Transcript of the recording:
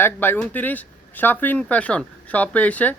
1/29 Shafin fashion শপে এসে।